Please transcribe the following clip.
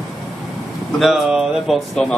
No, that bolt's still not.